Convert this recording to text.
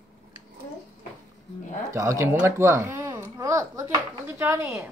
Trời ơi, Kim muốn ít quá. Look at Johnny.